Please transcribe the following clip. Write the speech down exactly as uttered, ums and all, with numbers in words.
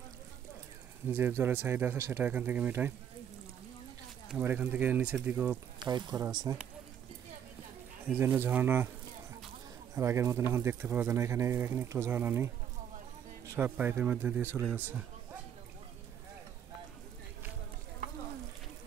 যে জলের চাহিদা আছে সেটা এখান থেকে মেটায়। আবার এখান থেকে নিচের দিকেও পাইপ করা আছে, এই জন্য ঝর্ণা আর আগের মতন এখন দেখতে পাওয়া যায় না। এখানে এখানে একটু ঝর্ণা নেই, সব পাইপের মধ্যে দিয়ে চলে যাচ্ছে।